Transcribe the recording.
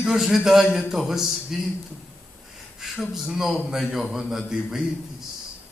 Дожидає того світу, щоб знов на його надивитись.